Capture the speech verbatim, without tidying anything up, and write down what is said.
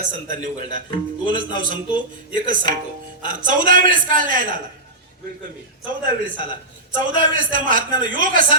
संतांनी उघडला. दोनच नाव सांगतो, एकच सांगतो. चौदा वेळेस काळ न्यायला आला, वेळ कमी. चौदा वेळेस आला. चौदा वेळेस त्या महात्म्यानं योग.